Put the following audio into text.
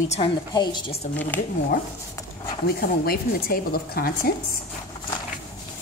We turn the page just a little bit more. We come away from the table of contents.